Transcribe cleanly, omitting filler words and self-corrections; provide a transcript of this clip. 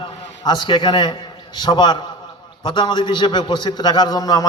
আজকে এখানে সবার প্রধান অতিথি হিসেবে উপস্থিত রাখার জন্য।